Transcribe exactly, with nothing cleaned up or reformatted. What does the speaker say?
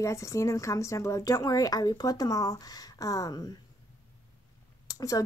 You guys have seen in the comments down below. Don't worry, I report them all. Um, so.